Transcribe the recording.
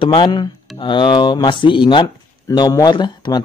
Teman masih ingat nomor teman.